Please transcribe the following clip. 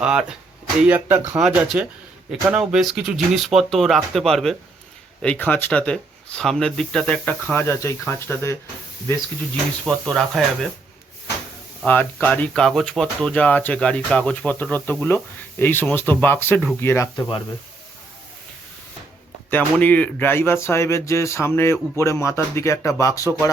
আর এই একটা খাঁজ আছে, এখানেও বেশ কিছু জিনিসপত্র রাখতে পারবে এই খাঁজটাতে। সামনের দিকটাতে একটা খাঁজ আছে, এই খাঁজটাতে বেশ কিছু জিনিসপত্র রাখা যাবে। আর গাড়ির কাগজপত্র যা আছে, গাড়ির কাগজপত্রগুলো এই সমস্ত বাক্সে ঢুকিয়ে রাখতে পারবে। তেমনই ড্রাইভার সাহেবের যে সামনে উপরে মাথার দিকে একটা বাক্স করা।